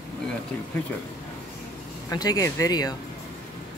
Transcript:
I gotta take a picture. I'm taking a video.